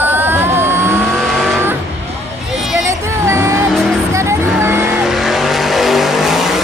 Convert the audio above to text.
She's gonna do it! She's gonna do it!